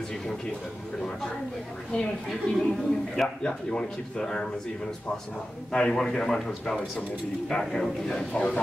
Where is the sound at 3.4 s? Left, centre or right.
Centre.